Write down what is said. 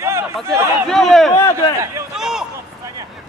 Подсели, подсели!